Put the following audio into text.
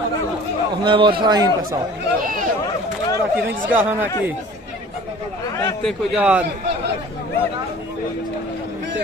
Os Nelores saindo, pessoal. O Nelore aqui vem desgarrando aqui. Tem que ter cuidado. Tem que ter